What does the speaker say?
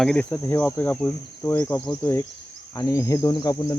मागे दिसतात हे वाफे कापून, तो एक वाफो, तो एक, आणि हे दोन कापून.